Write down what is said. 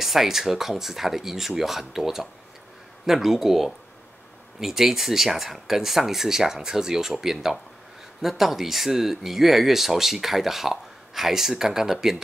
赛车控制它的因素有很多种。那如果你这一次下场跟上一次下场车子有所变动，那到底是你越来越熟悉开得好，还是刚刚的变动？